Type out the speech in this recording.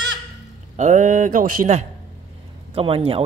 Koj ua si ntag. Koj mas nyiam ua.